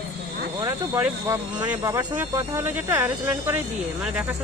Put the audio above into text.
ওরা তো বাড়ি মানে বাবার সঙ্গে কথা হলো যেটা অ্যারেঞ্জমেন্ট করে বিয়ে, মানে দেখাশোনা।